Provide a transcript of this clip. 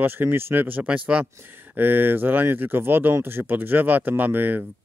Chemiczny, proszę Państwa. Zalanie tylko wodą, to się podgrzewa, tam mamy.